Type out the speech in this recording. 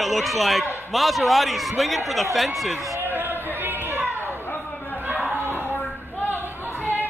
It looks like Mazzerati swinging for the fences.